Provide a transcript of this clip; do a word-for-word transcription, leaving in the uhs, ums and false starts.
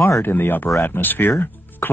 Part in the upper atmosphere.